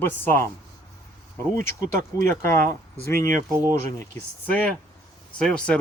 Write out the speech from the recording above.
Сам. Ручку таку, яка змінює положення, кісце. Це все.